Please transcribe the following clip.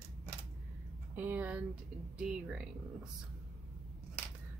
And D-rings.